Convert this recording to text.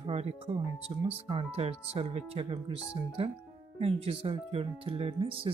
Harika oyuncumuz Hande Erçel ve Kerem Bürsin'den en güzel görüntülerini.